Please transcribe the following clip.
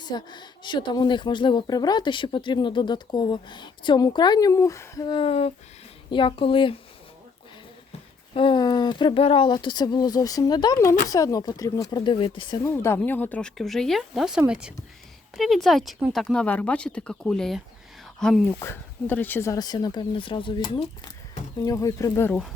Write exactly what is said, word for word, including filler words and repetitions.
Що там у них можливо прибрати, що потрібно додатково. В цьому крайньому, е, я коли е, прибирала, то це було зовсім недавно, але все одно потрібно продивитися. Ну, да, в нього трошки вже є, да, самець? Привіт, зайчик, він так наверх, бачите, какуляє. Гамнюк. До речі, зараз я, напевне, зразу візьму, у нього і приберу.